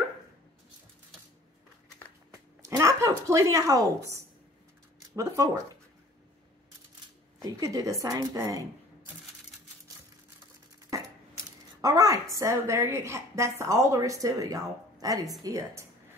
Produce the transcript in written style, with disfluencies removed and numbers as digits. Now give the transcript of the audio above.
And I poke plenty of holes with a fork. You could do the same thing. All right, so there you, that's all there is to it, y'all. That is it.